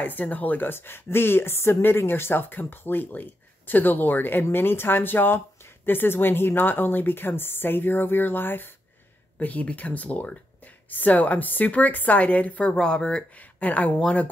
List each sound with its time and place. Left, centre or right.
0.0 s a woman's voice: left
9.4 s speech: left
12.7 s speech: centre
13.3 s speech: left